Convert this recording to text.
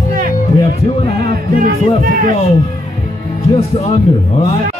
We have 2.5 minutes left to go. Just under, all right?